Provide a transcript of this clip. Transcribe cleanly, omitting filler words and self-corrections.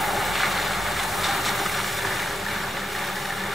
(no speech)